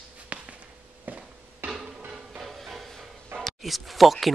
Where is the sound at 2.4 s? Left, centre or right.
Centre.